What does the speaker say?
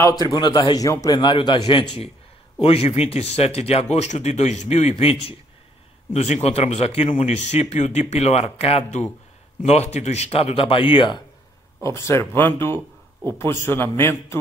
Tribuna da Região, plenário da Gente. Hoje, 27 de agosto de 2020. Nos encontramos aqui no município de Pilão Arcado, norte do estado da Bahia, observando o posicionamento.